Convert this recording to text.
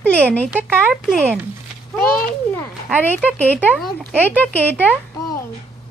Plane? এটা কার plane? আর এটা কে? এটা কে? এটা?